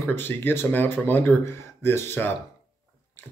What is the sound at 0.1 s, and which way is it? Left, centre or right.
Speech, left.